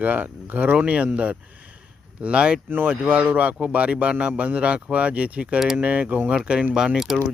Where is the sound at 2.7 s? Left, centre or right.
Right.